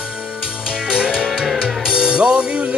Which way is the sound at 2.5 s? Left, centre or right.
Right.